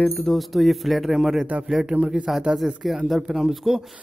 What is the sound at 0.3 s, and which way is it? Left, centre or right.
Speech, centre.